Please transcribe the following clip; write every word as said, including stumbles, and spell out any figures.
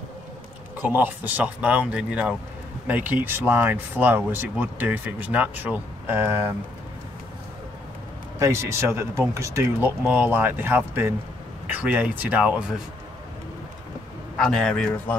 Come off the soft mounding, you know, make each line flow as it would do if it was natural. Um, basically so that the bunkers do look more like they have been created out of a, an area of land.